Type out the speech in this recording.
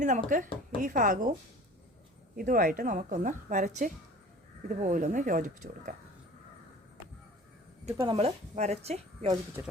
ഇനി നമുക്ക് ഈ ഭാഗവും ഇതുമായിട്ട് നമുക്കൊന്ന് വരച്ച് ഇതുപോലൊന്ന് യോജിപ്പിച്ച് കൊടുക്കാം. ഇതിപ്പോൾ നമ്മൾ വരച്ച് യോജിപ്പിച്ചിട്ടുണ്ട്.